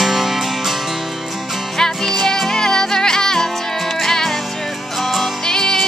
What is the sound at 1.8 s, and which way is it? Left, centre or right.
Music, centre.